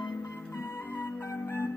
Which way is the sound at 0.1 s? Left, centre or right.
Left.